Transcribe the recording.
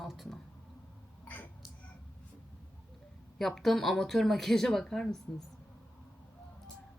Altına. Yaptığım amatör makyaja bakar mısınız?